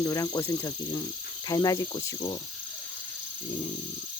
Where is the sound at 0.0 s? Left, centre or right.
Left.